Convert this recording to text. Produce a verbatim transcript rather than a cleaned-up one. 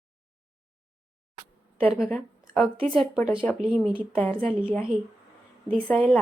तर बघा, अगदी झटपट अशी आपली ही मेथी तयार झालेली आहे. दिसायला.